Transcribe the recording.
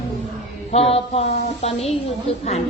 พอตอนนี้คือผ่าน